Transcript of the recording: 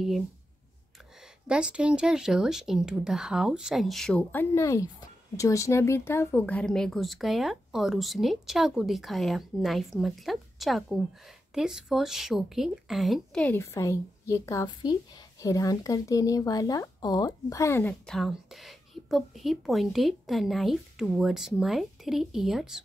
The stranger rushed into the house and show a knife. जो अजनबी था वो घर में घुस गया और उसने चाकू दिखाया। नाइफ मतलब चाकू। This was shocking and terrifying. ये काफ़ी हैरान कर देने वाला और भयानक था। He pointed the knife towards my 3 years.